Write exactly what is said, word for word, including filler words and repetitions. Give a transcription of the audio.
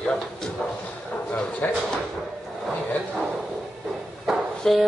Go. Okay. And There.